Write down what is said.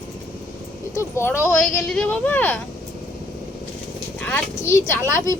তুই তো বড় হয়ে গেলি রে বাবা, আর কি চালাবি।